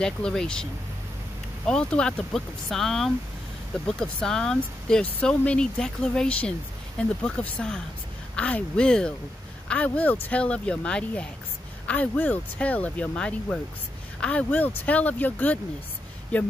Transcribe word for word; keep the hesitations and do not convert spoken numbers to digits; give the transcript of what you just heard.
Declaration. All throughout the book of Psalm, the book of Psalms, there's so many declarations in the book of Psalms. I will, I will tell of your mighty acts. I will tell of your mighty works. I will tell of your goodness, your